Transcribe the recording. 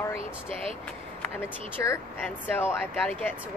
Each day. I'm a teacher, and so I've got to get to